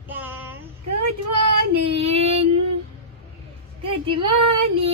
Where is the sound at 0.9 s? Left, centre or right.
Right.